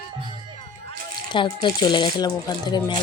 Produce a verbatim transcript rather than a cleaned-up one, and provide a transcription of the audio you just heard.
তারপরে চলে গেছিলাম ওখান থেকে।